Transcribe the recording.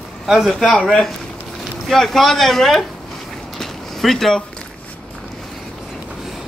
That was a foul, ref. You gotta call that, ref. Free throw.